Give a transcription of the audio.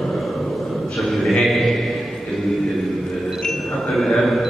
بشكل نهائي. حتى الآن.